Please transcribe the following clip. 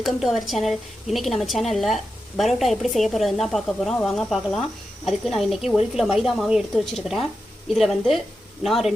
Welcome to our channel. இன்றைக்கி நம்ம சேனலில் பரோட்டா எப்படி செய்ய போகிறதுன்னு தான் பார்க்க போகிறோம். வாங்க பார்க்கலாம். அதுக்கு நான் இன்றைக்கி 1 கிலோ மைதா மாவு எடுத்து வச்சுருக்கிறேன். இதில் வந்து நான் 2